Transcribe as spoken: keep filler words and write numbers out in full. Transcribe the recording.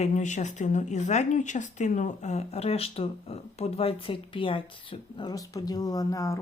Передню частину і задню частину, решту по двадцять п'ять розподілила на